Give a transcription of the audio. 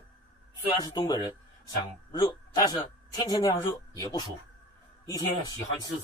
虽然是东北人，想热，但是天天那样热也不舒服，一天要洗好几次澡。